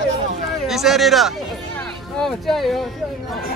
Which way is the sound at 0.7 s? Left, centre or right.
Centre.